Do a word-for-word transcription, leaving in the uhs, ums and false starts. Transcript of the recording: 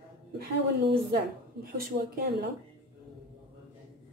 نحاول نوزع الحشوه كاملة.